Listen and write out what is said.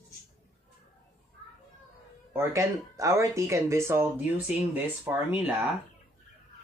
Or our t can be solved using this formula.